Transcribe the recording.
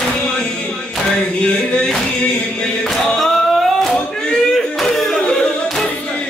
कहीं नहीं मिलता।